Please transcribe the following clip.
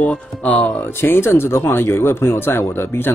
前一阵子的话呢，有一位朋友在我的 B 站。